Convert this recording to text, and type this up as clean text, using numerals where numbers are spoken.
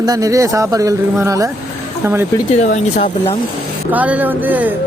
தான் நிறைய சாப்பாடுகள் இருக்கும். அதனால் நம்மளுக்கு பிடிச்சதை வாங்கி சாப்பிடலாம். காலையில் வந்து.